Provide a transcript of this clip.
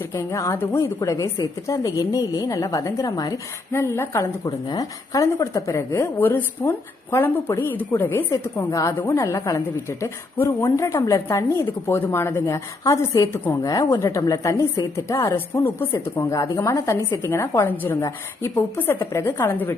வச்சிருக்கேங்க. அதுவும் இது கூடவே சேர்த்துட்டு அந்த எண்ணெயிலேயே நல்லா வதங்குற மாதிரி நல்லா கலந்து கொடுங்க. கலந்து கொடுத்த பிறகு ஒரு ஸ்பூன் குழம்பு பொடி இது கூடவே சேர்த்துக்கோங்க. அதுவும் நல்லா கலந்து விட்டுட்டு ஒரு 1.5 டம்ளர் தண்ணி இதுக்கு போதுமானதுங்க. அது சேர்த்துக்கோங்க. 1.5 டம்ளர் தண்ணி சேர்த்துட்டு அரை ஸ்பூன் உப்பு சேர்த்துக்கோங்க. அதிகமான தண்ணி சேர்த்தீங்கன்னா குழஞ்சிருங்க. இப்போ உப்பு சேர்த்த பிறகு கலந்து.